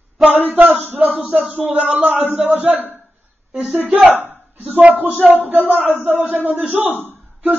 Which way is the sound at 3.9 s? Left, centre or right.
Right.